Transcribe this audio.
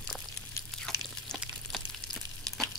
(no speech)